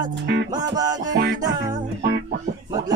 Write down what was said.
Mga bagay na.